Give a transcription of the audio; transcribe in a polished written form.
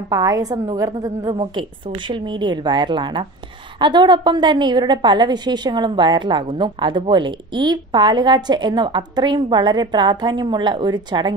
പായസം നുകർന്നു തിന്നതുമൊക്കെ social മീഡിയയിൽ വൈറലാണ്. അതോടൊപ്പം തന്നെ ഇവരുടെ പല വിശേഷങ്ങളും വൈറലാകുന്നു. അതുപോലെ ഈ പാലുകാച്ച് എന്ന അത്രയും വളരെ പ്രാധാന്യമുള്ള ഒരു ചടങ്ങ്.